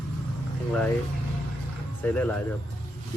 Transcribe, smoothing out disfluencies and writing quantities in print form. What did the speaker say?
ทั้งหลายใส่หลายๆเด้อครับ